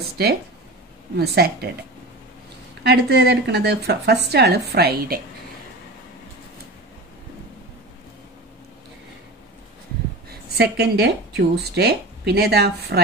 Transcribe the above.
Thursday, Saturday. അടുത്തത് ഏതെടുക്കണത്? First ആള് Friday, second Tuesday, പിന്നെ ഏതാ?